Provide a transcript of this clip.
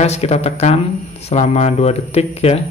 Kita tekan selama 2 detik ya.